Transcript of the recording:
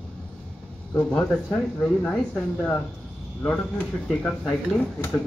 तो बहुत अच्छा है, it's very nice and lot of you should take up cycling. It's a